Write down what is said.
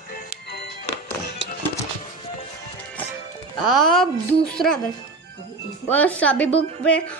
अब दूसरा देखो, बस सभी बुक में।